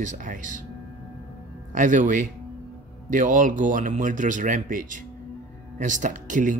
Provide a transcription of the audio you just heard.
His eyes. Either way, they all go on a murderous rampage and start killing.